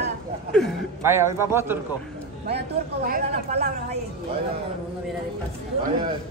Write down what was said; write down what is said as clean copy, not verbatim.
Vaya, hoy vamos, Turco. Vaya, Turco, vaya las palabras ahí. Uno viera de paso.